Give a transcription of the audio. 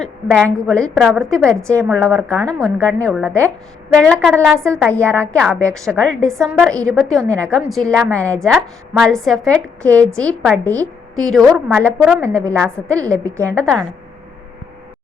ബാങ്കുകളിൽ പ്രവൃത്തി പരിചയമുള്ളവർക്കാണ് മുൻഗണനയുള്ളത്. വെള്ളക്കടലാസിൽ തയ്യാറാക്കിയ അപേക്ഷകൾ ഡിസംബർ 21-നകം ജില്ലാ മാനേജർ, മത്സ്യഫെഡ്, KG പടി, തിരൂർ, മലപ്പുറം എന്ന വിലാസത്തിൽ ലഭിക്കേണ്ടതാണ്.